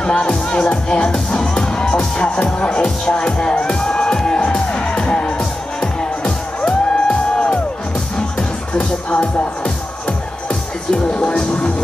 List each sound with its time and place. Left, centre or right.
0.0 s speech: left
3.3 s music: left
4.4 s music: left